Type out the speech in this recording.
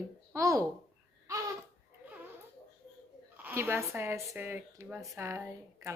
অ' কিবা চাই আছে, কিবা চাই।